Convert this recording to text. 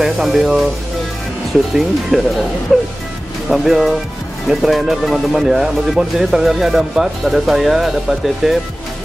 Saya sambil syuting, sambil nge-trainer teman-teman ya. Meskipun di sini trainernya ada 4, ada saya, ada Pak Cecep,